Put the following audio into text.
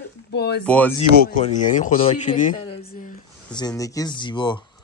بازی بکنی. یعنی خدا وکیلی زندگی زیبا.